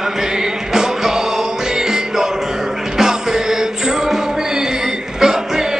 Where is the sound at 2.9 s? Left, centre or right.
Centre.